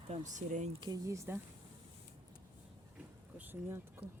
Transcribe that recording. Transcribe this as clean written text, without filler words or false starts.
Там сіреньке їсть, да? Кошенятко.